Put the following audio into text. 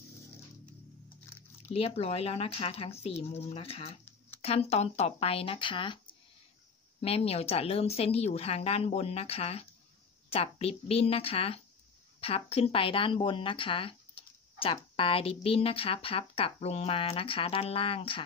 เรียบร้อยแล้วนะคะทั้ง4มุมนะคะ ขั้นตอนต่อไปนะคะ แม่เหมียวจะเริ่มเส้นที่อยู่ทางด้านบนนะคะ จับริบบิ้นนะคะ พับขึ้นไปด้านบนนะคะ จับปลายริบบิ้นนะคะพับกลับลงมานะคะด้านล่างค่ะ